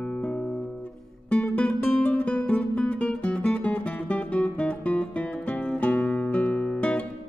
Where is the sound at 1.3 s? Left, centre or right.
Left.